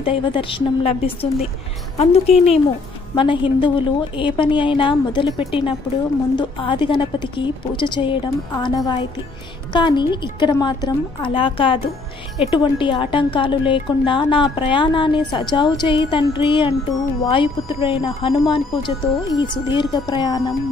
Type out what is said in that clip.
దైవ దర్శనం లభిస్తుంది. అందుకేనేమో మన హిందువులు ఏ పని అయినా మొదలుపెట్టినప్పుడు ముందు ఆది గణపతికి పూజ చేయడం ఆనవాయితీ. కానీ ఇక్కడ మాత్రం అలా కాదు. ఎటువంటి ఆటంకాలు లేకుండా నా ప్రయాణాన్ని సజావు చేయి తండ్రి అంటూ వాయుపుత్రుడైన హనుమాన్ పూజతో ఈ సుదీర్ఘ ప్రయాణం.